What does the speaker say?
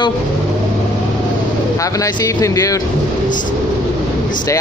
Have a nice evening, dude. Stay.